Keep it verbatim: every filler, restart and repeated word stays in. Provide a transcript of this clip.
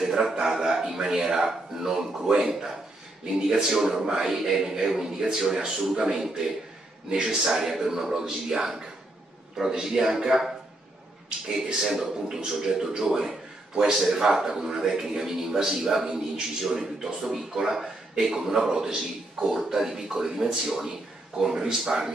Trattata in maniera non cruenta. L'indicazione ormai è, è un'indicazione assolutamente necessaria per una protesi di anca. Protesi di anca che, essendo appunto un soggetto giovane, può essere fatta con una tecnica mini-invasiva, quindi incisione piuttosto piccola, e con una protesi corta di piccole dimensioni, con risparmio.